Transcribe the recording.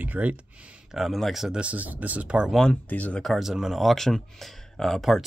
Great. And like I said, this is part one. These are the cards that I'm going to auction. Part